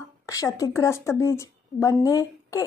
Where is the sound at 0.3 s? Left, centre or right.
Centre.